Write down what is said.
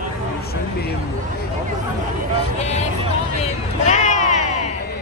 Isso mesmo.